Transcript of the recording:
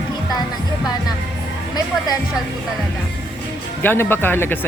Kita ng iba na may potential po talaga. Gaano ba kahalaga sa